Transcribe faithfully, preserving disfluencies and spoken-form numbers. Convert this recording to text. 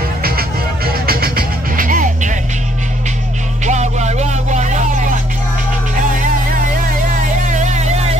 Hey. Wagwan, wagwan, wagwan. Hey, hey, hey, hey, hey, hey, hey, hey.